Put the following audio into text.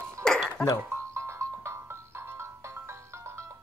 No.